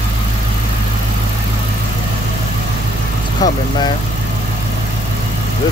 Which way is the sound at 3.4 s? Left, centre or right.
Centre.